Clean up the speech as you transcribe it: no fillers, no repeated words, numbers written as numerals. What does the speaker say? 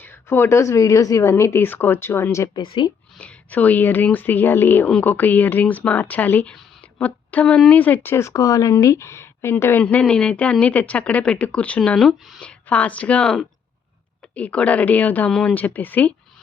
Photos, videos ఇవన్నీ తీసుకోవచ్చు అని చెప్పేసి. So ear rings తీయాలి, ఇంకొక ఇయర్ రింగ్స్ మార్చాలి, మొత్తం అన్నీ సెట్ చేసుకోవాలండి. వెంట వెంటనే నేనైతే అన్నీ తెచ్చి అక్కడే పెట్టి కూర్చున్నాను, ఫాస్ట్గా ఇవి కూడా రెడీ అవుదాము అని చెప్పేసి.